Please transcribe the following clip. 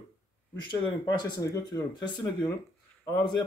Müşterilerin bahçesine götürüyorum, teslim ediyorum. Arıza.